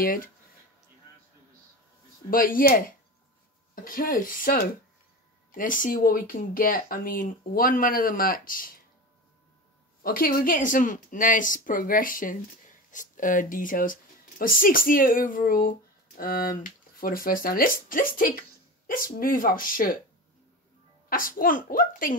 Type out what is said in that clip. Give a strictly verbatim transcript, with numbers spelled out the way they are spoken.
But yeah. Okay, so let's see what we can get. I mean, one man of the match. Okay, we're getting some nice progression uh, details. But sixty-eight overall um, for the first time. Let's let's take let's move our shirt. That's one one thing.